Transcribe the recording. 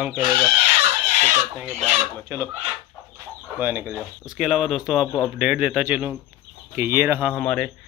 करेगा तो कहते हैं कि बाहर निकलो, चलो बाहर निकल जाओ। उसके अलावा दोस्तों आपको अपडेट देता चलूँ कि ये रहा हमारे।